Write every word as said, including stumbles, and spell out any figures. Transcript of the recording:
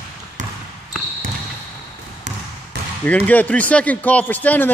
You're gonna get a three second call for standing there.